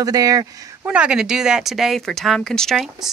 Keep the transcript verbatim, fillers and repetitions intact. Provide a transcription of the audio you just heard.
Over there. We're not gonna do that today for time constraints.